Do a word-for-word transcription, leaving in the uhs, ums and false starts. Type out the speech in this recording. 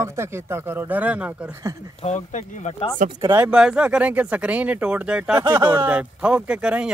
ठोक ते कीता करो, डरे ना करो। ठोक ते की बटा। सब्सक्राइब ऐसा करें कि स्क्रीन ही टूट जाए, टच ही टूट जाए, ठोक के करें।